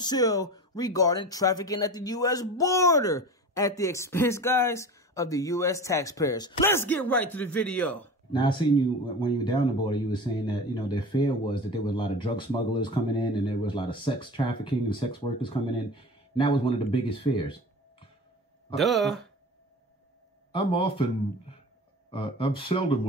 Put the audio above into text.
Regarding trafficking at the U.S. border at the expense, guys, of the U.S. taxpayers. Let's get right to the video. Now, I seen you when you were down the border, you were saying that, you know, their fear was that there were a lot of drug smugglers coming in and there was a lot of sex trafficking and sex workers coming in. And that was one of the biggest fears. Duh. I'm seldom